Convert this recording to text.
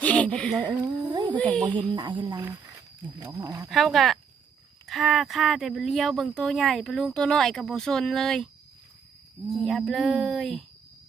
แม่นเบิดอีเลยเอ้ยบ่จักบ่เห็นหน้าเห็นหลังนี่ดอกน้อยฮัก เฮากะ ค่าแต่เลี้ยวเบิ่งตัวใหญ่ปะลุงตัวน้อยก็บ่สนเลย เหยียบเลย